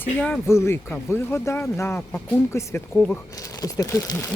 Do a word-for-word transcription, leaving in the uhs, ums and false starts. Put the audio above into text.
Велика вигода на пакунки святкових ось таких.